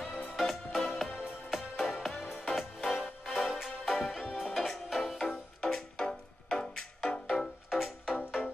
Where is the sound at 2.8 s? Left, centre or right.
Centre.